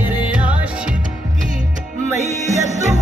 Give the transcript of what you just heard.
आशिक की मैयत।